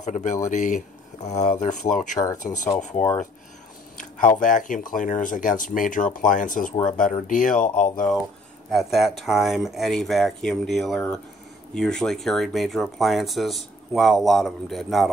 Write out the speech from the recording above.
Profitability, their flow charts and so forth. How vacuum cleaners against major appliances were a better deal, although at that time any vacuum dealer usually carried major appliances. Well, a lot of them did, not